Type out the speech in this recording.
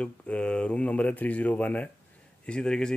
जो room number है 301 है। इसी तरीके से।